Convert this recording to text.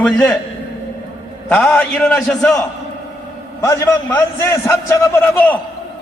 여러분 이제 다 일어나셔서 마지막 만세 삼창 한번 하고.